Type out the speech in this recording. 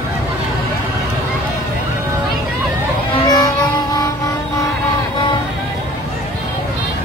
(no speech)